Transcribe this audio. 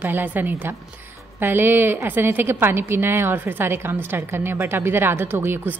पहले ऐसा नहीं था, पहले ऐसा नहीं था कि पानी पीना है और फिर सारे काम स्टार्ट करने हैं, बट अब इधर आदत हो गई है कुछ।